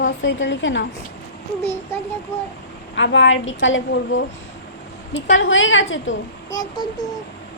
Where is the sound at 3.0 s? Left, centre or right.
Left.